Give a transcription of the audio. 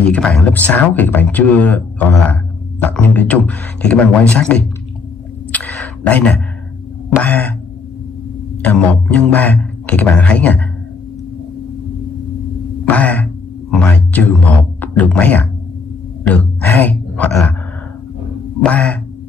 Vì các bạn lớp 6 thì các bạn chưa gọi là đặt nhân tử chung, thì các bạn quan sát đi. Đây nè, 3 1 nhân 3 thì các bạn thấy nha, 3 mà trừ 1 được mấy ạ? Được 2, hoặc là 3.